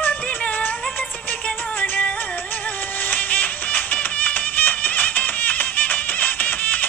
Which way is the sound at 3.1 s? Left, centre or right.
Left.